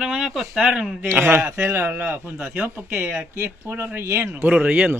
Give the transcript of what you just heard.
Le van a costar de hacer la fundación porque aquí es puro relleno. Puro relleno.